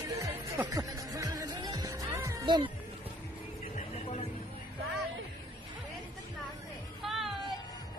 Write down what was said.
Dun.